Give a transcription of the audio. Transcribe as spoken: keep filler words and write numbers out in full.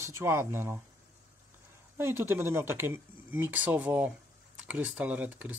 Dosyć ładne, no. No i tutaj będę miał takie miksowo Crystal Red, Crystal.